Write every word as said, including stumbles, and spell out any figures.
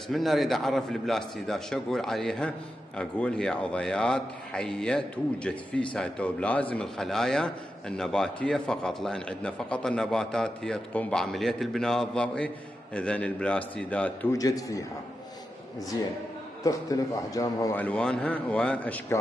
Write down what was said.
من أريد اعرف البلاستيدات شو أقول عليها؟ أقول هي عضيات حية توجد في سيتوبلازم الخلايا النباتية فقط، لأن عندنا فقط النباتات هي تقوم بعملية البناء الضوئي، إذن البلاستيدات توجد فيها. زين، تختلف احجامها والوانها واشكالها.